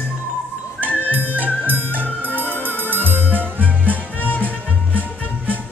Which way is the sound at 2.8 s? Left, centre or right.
Left.